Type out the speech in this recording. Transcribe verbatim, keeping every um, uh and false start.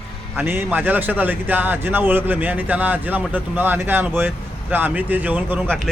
आणि माझ्या लक्षात आलं की त्या आजींना ओळखलं मी आणि त्यांना आजींना म्हटलं, तुम्हाला आणि काय अनुभव आहेत? तर आम्ही ते जेवण करून घातले.